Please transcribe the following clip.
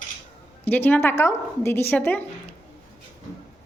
জেঠিমা তাকাও দিদির সাথে।